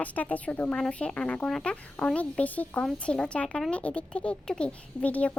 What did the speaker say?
পাশটাতে শুধু মানুষের আনাগোনাটা অনেক বেশি কম ছিল, যার কারণে এদিক থেকে একটু কি ভিডিও।